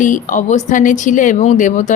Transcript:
অবস্থানে ছিল এবং দেবতা।